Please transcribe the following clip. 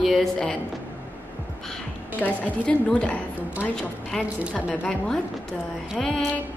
Years and bye. Guys, I didn't know that I have a bunch of pens inside my bag. What the heck?